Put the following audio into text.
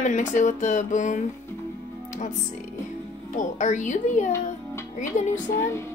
And mix it with the boom. Let's see. Well, are you the new slime?